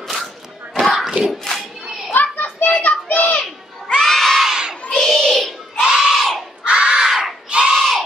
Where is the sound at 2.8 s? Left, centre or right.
Left.